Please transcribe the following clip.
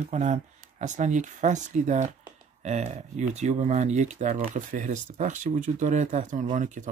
می‌کنم. اصلا یک فصلی در یوتیوب من، یک در واقع فهرست پخشی وجود داره تحت عنوان کتاب.